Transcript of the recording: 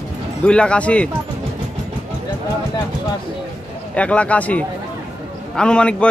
2 লাখ 80, 1 লাখ 80। আনুমানিক বয়স।